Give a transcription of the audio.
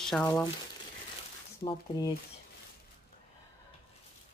Мешало смотреть.